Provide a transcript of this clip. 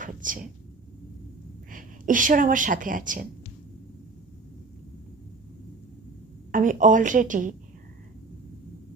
হচ্ছে। ঈশ্বর আমার সাথে আছেন। আমি অলরেডি।